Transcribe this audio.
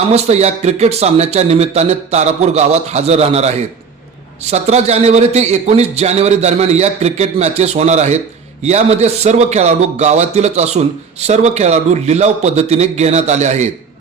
ग्रामस्थ या क्रिकेट सामन्याच्या निमित्ताने तारापूर गावात हजर राहणार आहेत. 17 जानेवारी ते 19 जानेवारी दरम्यान या क्रिकेट मॅचेस होणार आहेत. यामध्ये सर्व खेळाडू गावातीलच असून सर्व खेळाडू लिलाव पद्धतीने घेण्यात आले आहेत.